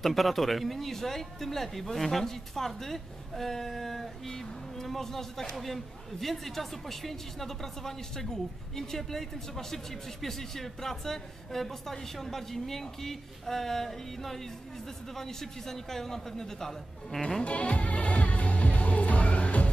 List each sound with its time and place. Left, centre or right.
0.0 s speech: centre
17.4 s music: left